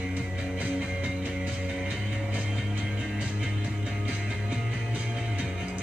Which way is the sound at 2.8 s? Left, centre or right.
Right.